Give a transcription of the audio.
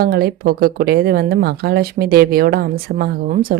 போக்கக்கூடியது வந்து மகாலட்சுமி தேவியோட அம்சமாகவும்.